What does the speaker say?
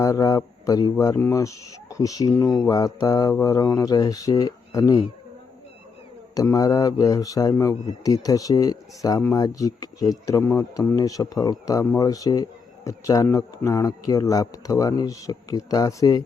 તમારા પરિવારમાં ખુશીનું વાતાવરણ રહેશે અને તમારા વ્યવસાયમાં વૃદ્ધિ થશે. સામાજિક ક્ષેત્રમાં તમને સફળતા મળશે. અચાનક નાણાકીય લાભ થવાની શક્યતા છે.